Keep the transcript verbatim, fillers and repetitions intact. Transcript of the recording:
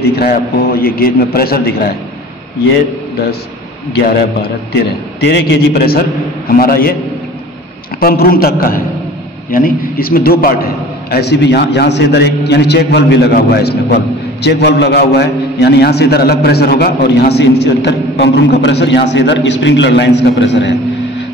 दिख रहा है आपको, ये गेज में प्रेशर दिख रहा है, ये दस ग्यारह बारह तेरह तेरह के जी प्रेशर हमारा ये पंप रूम तक का है। यानी इसमें दो पार्ट है, ऐसे भी यहाँ यहाँ से इधर एक यानी चेक वाल्व भी लगा हुआ है, इसमें valve check valve लगा हुआ है, यानी यहाँ से इधर अलग प्रेशर होगा और यहाँ से इधर पंप रूम का प्रेशर, यहाँ से इधर स्प्रिंकलर लाइंस का प्रेशर है।